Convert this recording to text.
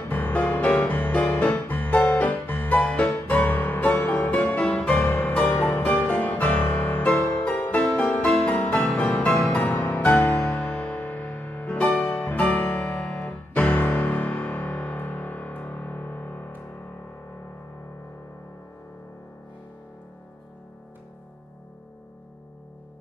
(no speech)